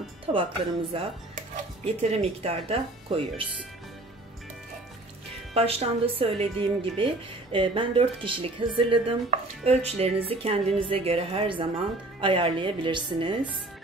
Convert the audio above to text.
Tabaklarımıza yeteri miktarda koyuyoruz. Baştan da söylediğim gibi ben 4 kişilik hazırladım. Ölçülerinizi kendinize göre her zaman ayarlayabilirsiniz.